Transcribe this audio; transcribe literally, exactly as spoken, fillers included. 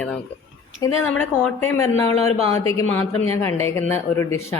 നമുക്ക്. ഇത് നമ്മുടെ കോട്ടയം, എറണാകുളം ഒരു ഭാഗത്തേക്ക് മാത്രം ഞാൻ കണ്ടേക്കുന്ന ഒരു ഡിഷാണ്.